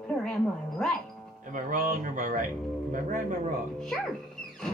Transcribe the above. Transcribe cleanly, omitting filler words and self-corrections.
Or am I right? Am I wrong or am I right? Am I right or am I wrong? Sure.